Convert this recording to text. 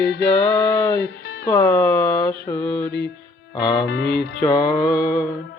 যায় পাশরি। আমি চর।